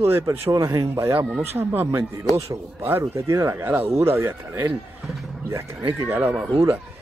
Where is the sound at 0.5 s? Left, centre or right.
Right.